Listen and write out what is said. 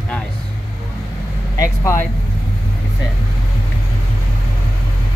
Nice. X-pipe, like I said.